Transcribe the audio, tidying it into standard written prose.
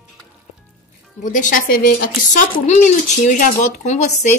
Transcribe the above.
Vou deixar ferver aqui só por um minutinho e já volto com vocês.